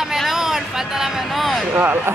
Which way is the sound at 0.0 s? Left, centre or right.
Centre.